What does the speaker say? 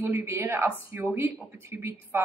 Evolueren als yogi op het gebied van.